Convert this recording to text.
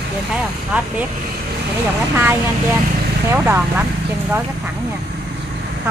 Chị em thấy không? Hết biết. Thì cái dòng S2 nha anh chị em, khéo đòn lắm, chân gối rất thẳng nha.